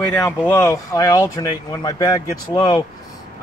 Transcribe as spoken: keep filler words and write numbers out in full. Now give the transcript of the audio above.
Way down below, I alternate, and when my bag gets low,